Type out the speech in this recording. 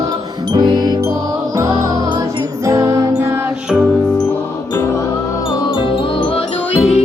Ми положим за нашу свободу.